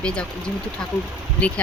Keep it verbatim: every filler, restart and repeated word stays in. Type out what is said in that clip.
যেহেতু ঠাকুর রেখে।